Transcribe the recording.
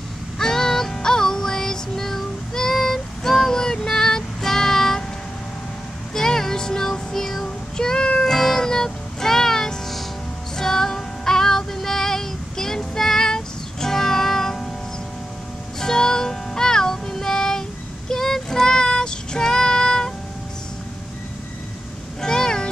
I'm always moving forward, not back. There's no future in the past, so I'll be making fast tracks. So I'll be making fast tracks. There's